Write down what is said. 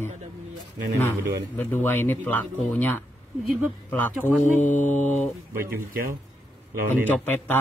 Nah, berdua nih. Berdua ini pelakunya. Jilbab pelaku baju hijau, pencopetan.